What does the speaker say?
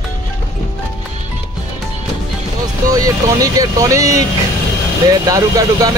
दोस्तों, ये टॉनिक है, टॉनिक। ये दारू का दुकान।